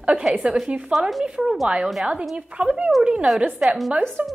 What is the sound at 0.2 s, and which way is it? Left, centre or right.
Speech, centre.